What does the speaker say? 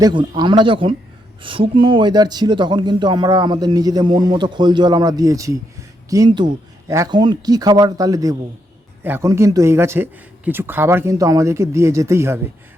দেখুন, আমরা যখন শুকনো ওয়েদার ছিল তখন কিন্তু আমরা আমাদের নিজেদের মন মতো খোল জল আমরা দিয়েছি, কিন্তু এখন কি খাবার তাহলে দেব? এখন কিন্তু এই গাছে কিছু খাবার কিন্তু আমাদেরকে দিয়ে যেতেই হবে।